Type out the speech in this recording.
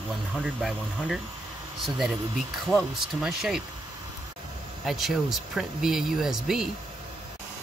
100 by 100 so that it would be close to my shape. I chose print via USB.